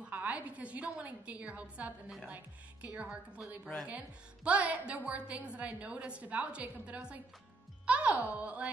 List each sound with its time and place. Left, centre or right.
0.0 s a woman's voice: centre